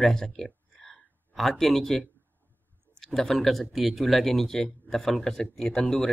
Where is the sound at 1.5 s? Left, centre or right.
Centre.